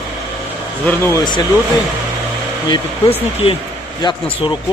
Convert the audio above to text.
Звернулися люди, мої підписники, як на 40.